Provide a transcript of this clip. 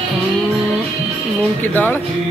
मूंग की दाल।